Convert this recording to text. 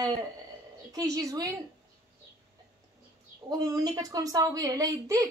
كيجي زوين، ومني كتكون مصاوبيه على يديك.